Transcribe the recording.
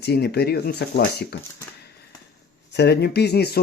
Період, ну, це класика. Середньопізній.